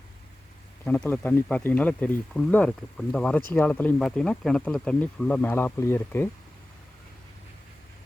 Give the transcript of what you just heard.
கிணத்துல தண்ணி பார்த்தீங்கன்னாலே தெரியும், ஃபுல்லாக இருக்குது. இப்போ இந்த வறட்சி காலத்துலையும் பார்த்தீங்கன்னா கிணத்துல தண்ணி ஃபுல்லாக மேலாப்புலேயே இருக்குது.